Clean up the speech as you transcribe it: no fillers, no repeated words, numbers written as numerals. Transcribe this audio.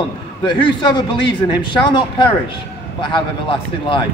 That whosoever believes in him shall not perish, but have everlasting life.